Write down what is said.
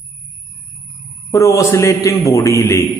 ഒരു ഓസിലേറ്റിംഗ് ബോഡിയിലേക്ക്.